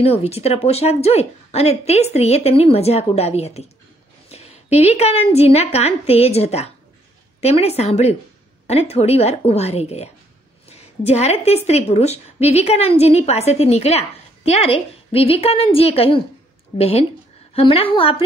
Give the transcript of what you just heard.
વિચિત્ર પોશાક જોઈ અને તે સ્ત્રીએ તેમની મજાક ઉડાવી હતી. વિવેકાનંદજીના કાન તેજ હતા. તેમણે સાંભળ્યું અને થોડીવાર ઊભા રહી ગયા. જ્યારે તે સ્ત્રી પુરુષ વિવેકાનંદજીની પાસેથી નીકળ્યા ત્યારે વિવેકાનંદજીએ કહ્યું, બહેન, હમણાં હું આપની